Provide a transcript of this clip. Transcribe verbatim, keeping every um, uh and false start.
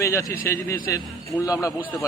পেয়ে যাচ্ছি, সেই জিনিসের মূল্য আমরা বুঝতে পারি।